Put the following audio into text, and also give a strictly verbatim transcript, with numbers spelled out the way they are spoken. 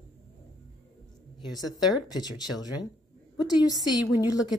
Here's a third picture, children. What do you see when you look at